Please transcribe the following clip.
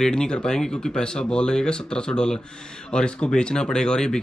नहीं कर पाएंगे क्योंकि पैसा बहुत लगेगा, $1700, और इसको बेचना पड़ेगा और ये।